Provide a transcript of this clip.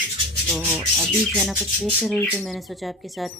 तो अभी जो है ना कुछ बेहतर हुई, तो मैंने सोचा आपके साथ।